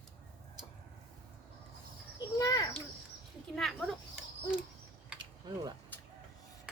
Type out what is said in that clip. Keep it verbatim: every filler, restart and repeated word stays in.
กินน้ำ กินน้ำบ่ลูก ไม่รู้ละ